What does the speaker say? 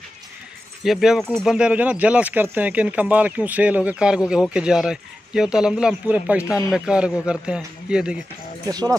ये बेवकूफ़ बंदे जो ना जलस करते हैं कि इनका माल क्यों सेल होकर कार्गो के होके जा रहा है। ये तो अल्हम्दुलिल्लाह हम पूरे पाकिस्तान में कार्गो करते हैं। ये देखिए, ये 16।